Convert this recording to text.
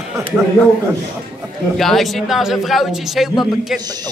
De Jokers. Ja, ik zit naast een vrouwtje, is helemaal bekend.